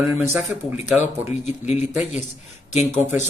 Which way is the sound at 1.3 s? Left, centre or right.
Left.